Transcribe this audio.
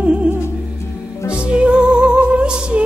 雄。